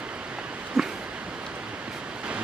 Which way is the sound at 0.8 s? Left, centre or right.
Centre.